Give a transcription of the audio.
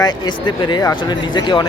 আসতে পেরে আসলে নিজেকে অনেক।